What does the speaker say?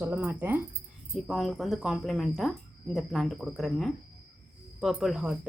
சொல்ல மாட்டேன். இப்போ அவங்களுக்கு வந்து காம்ப்ளிமெண்ட்டாக இந்த பிளான்ட் கொடுக்குறேங்க. Purple heart.